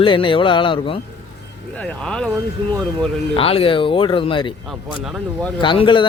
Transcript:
உள்ள என்ன எவ்வளோ ஆழம் இருக்கும்? இல்லை, ஆழம் வந்து சும்மா ஒரு ரெண்டு ஆளுங்க ஓடுறது மாதிரி. நடந்து ஓடுற. கங்கில்.